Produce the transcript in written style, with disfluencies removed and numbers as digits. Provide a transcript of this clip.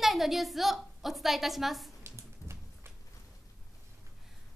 内のニュースをお伝えいたします。